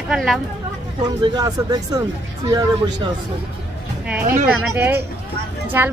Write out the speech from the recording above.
করলাম। কোন জায়গা আছে দেখছেন? চেয়ারে বসে আছে। হ্যাঁ, এই তো আমাদের ঝাল।